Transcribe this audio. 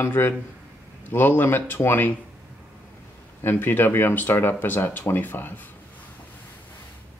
100, low limit 20, and PWM startup is at 25.